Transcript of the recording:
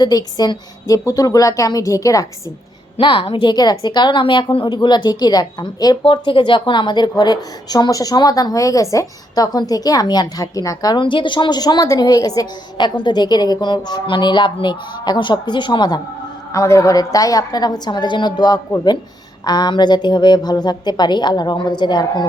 দেখছেন যে পুতুলগুলাকে আমি ঢেকে রাখছি না, আমি ঢেকে রাখছি কারণ আমি এখন ওইগুলো ঢেকে রাখতাম। এরপর থেকে যখন আমাদের ঘরে সমস্যা সমাধান হয়ে গেছে তখন থেকে আমি আর ঢাকি না, কারণ যেহেতু সমস্যা সমাধানই হয়ে গেছে, এখন তো ঢেকে রেখে কোনো মানে লাভ নেই, এখন সব কিছুই সমাধান আমাদের ঘরে। তাই আপনারা হচ্ছে আমাদের জন্য দোয়া করবেন, আমরা যাতে এভাবে ভালো থাকতে পারি, আল্লাহর রহমতে যাতে আর কোনো।